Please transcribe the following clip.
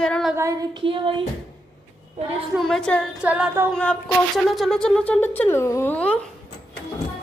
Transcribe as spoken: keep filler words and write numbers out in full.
वगैरह लगाई रखी है भाई। और इस रूम में चल चलाता हूँ मैं आपको। चलो चलो चलो चलो चलो।